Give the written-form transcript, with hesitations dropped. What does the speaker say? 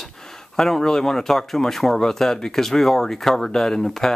I don't really want to talk too much more about that because we've already covered that in the past.